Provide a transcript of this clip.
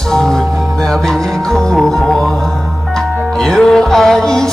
阮若欲苦汉，著爱。